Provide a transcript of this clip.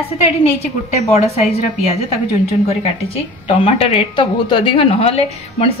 ତା ସହିତ ଏଠି ନେଇଛି ଗୋଟେ ବଡ଼ ସାଇଜ୍ର ପିଆଜ, ତାକୁ ଚୁନ ଚୁନ କରି କାଟିଛି। ଟମାଟୋ ରେଟ୍ ତ ବହୁତ ଅଧିକ, ନହେଲେ ମଣିଷ।